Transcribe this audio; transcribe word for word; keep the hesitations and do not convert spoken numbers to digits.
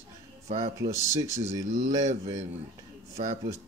five plus six is eleven. five plus